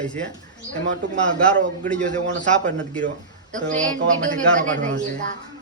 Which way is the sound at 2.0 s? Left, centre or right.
Right.